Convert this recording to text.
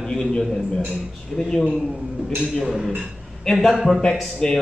Union and marriage. Ganun yung ano yun. And that protects ngayon.